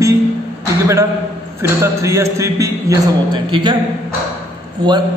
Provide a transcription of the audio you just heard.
ठीक है बेटा, फिर होता है 3s 3p, ये सब होते हैं, ठीक है।